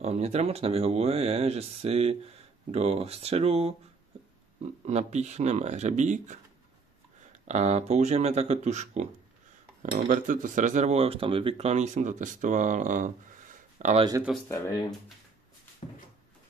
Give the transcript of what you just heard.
Mně teda moc nevyhovuje, je, že si do středu napíchneme hřebík a použijeme takhle tužku. Jo, berte to s rezervou, já už tam vyvyklaný, jsem to testoval, ale že to jste vy.